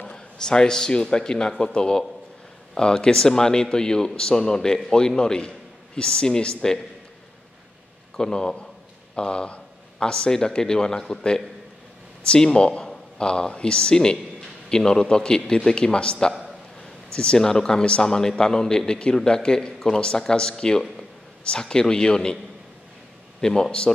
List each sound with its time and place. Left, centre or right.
0.0 s a sound: centre
1.1 s a man's voice: centre
8.2 s a man's voice: centre
12.3 s a man's voice: left
23.4 s a man's voice: centre